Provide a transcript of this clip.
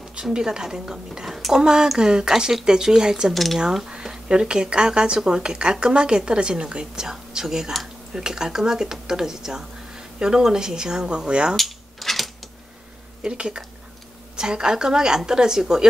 준비가 다 된 겁니다. 꼬막을 까실 때 주의할 점은요, 이렇게 까가지고 이렇게 깔끔하게 떨어지는 거 있죠. 조개가 이렇게 깔끔하게 똑 떨어지죠. 이런 거는 싱싱한 거고요. 이렇게 잘 깔끔하게 안 떨어지고.